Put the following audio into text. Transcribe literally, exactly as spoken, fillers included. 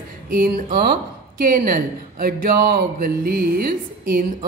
In a kennel. A dog lives in.